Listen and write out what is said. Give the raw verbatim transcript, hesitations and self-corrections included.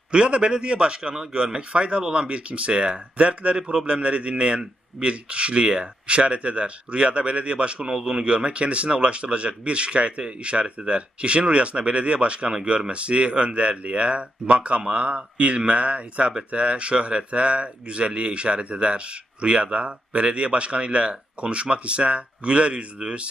Rüyada belediye başkanı görmek faydalı olan bir kimseye, dertleri problemleri dinleyen bir kişiliğe işaret eder. Rüyada belediye başkanı olduğunu görmek kendisine ulaştırılacak bir şikayete işaret eder. Kişinin rüyasında belediye başkanı görmesi önderliğe, makama, ilme, hitabete, şöhrete, güzelliğe işaret eder. Rüyada belediye başkanı ile konuşmak ise güler yüzlü,